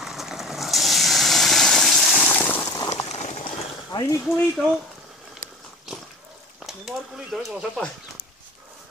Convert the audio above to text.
¡Ay, mi culito! No el culito, que lo sepa.